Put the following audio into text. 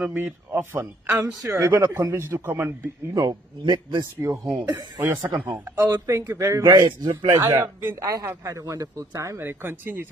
To meet often. I'm sure. We're going to convince you to come and make this your home or your second home. Oh, thank you very much. Great, it's a pleasure. I have had a wonderful time and I continue.